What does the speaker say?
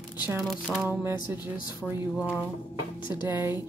Channel song messages for you all today.